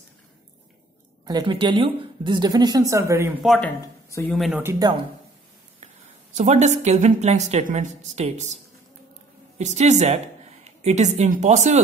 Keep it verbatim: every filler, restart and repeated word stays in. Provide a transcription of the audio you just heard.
Let me tell you, these definitions are very important, so you may note it down. So what does Kelvin-Planck statement states? It states that it is impossible